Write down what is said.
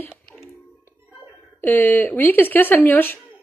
Et oui, qu'est-ce qu'il y a, sale mioche?